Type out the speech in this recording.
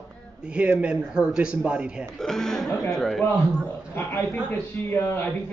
him and her disembodied head. Okay. That's right. Well, I think that she. I think.